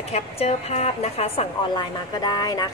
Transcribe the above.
Capture ภาพนะคะ สั่งออนไลน์มาก็ได้นะ